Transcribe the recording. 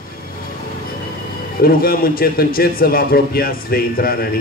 Rugăm încet, încet să vă apropiați de intrarea în